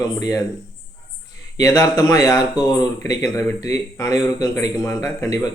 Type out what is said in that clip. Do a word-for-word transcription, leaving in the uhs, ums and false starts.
முடியாது. யதார்த்தமாக யாருக்கோ ஒரு கிடைக்கின்ற வெற்றி அனைவருக்கும் கிடைக்குமான்றா கண்டிப்பாக.